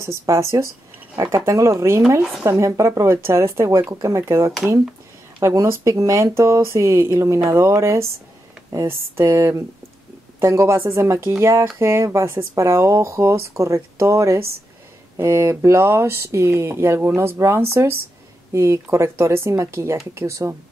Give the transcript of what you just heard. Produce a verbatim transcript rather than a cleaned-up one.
Espacios. Acá tengo los rímels también para aprovechar este hueco que me quedó aquí. Algunos pigmentos y iluminadores. Este, tengo bases de maquillaje, bases para ojos, correctores, eh, blush y, y algunos bronzers y correctores y maquillaje que uso.